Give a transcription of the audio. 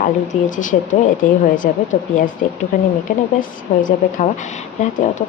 আলু দিয়েছি সেদ্ধ, এতেই হয়ে যাবে। তো পেঁয়াজ দিয়ে একটুখানি মেখে নেবে, ব্যাস হয়ে যাবে খাওয়া। রাতে অত।